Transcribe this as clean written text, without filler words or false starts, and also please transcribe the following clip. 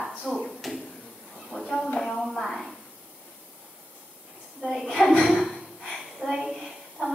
住，我就没有买。所以看到，所以他们。